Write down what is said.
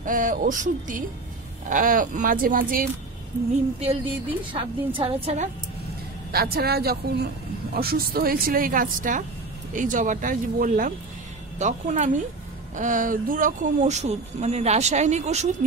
ওষুধ দিই, মাঝে মাঝে নিম তেল দিয়ে দিই 7 দিন ছাড়া ছাড়া। তাছাড়া যখন অসুস্থ হয়েছিল এই গাছটা, এই জবাটা যে বললাম, তখন আমি দুরকম ওষুধ, মানে রাসায়নিক ওষুধ।